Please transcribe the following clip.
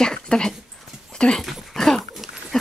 Jack, stop it. Stop it. Let go.